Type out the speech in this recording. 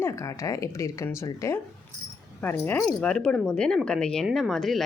நான் காட்டுறேன் எப்படி இருக்குன்னு சொல்லிட்டு. பாருங்கள், இது வறுபடும் போது நமக்கு அந்த எண்ணெய் மாதிரி.